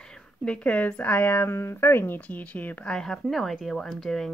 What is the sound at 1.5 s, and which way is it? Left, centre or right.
Speech, left.